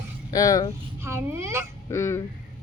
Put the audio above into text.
N.